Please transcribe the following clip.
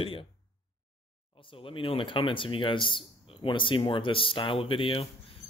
Video. Also, let me know in the comments if you guys want to see more of this style of video.